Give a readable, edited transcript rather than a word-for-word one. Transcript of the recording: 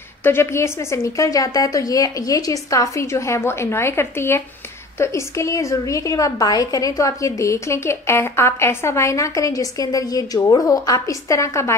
तो जब ये इसमें से निकल जाता है तो ये चीज़ काफ़ी जो है वो एनॉय करती है। तो इसके लिए ज़रूरी है कि जब आप बाय करें तो आप ये देख लें कि आप ऐसा बाय ना करें जिसके अंदर ये जोड़ हो, आप इस तरह का बाय।